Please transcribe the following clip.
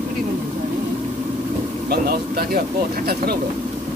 끓이면 되잖아요. 막 나와서 딱 해갖고 탈탈 털어버려.